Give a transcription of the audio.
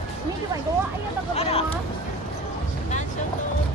20枚5、ありがとうございます。